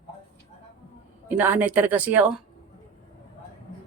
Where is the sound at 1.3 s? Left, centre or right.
Centre.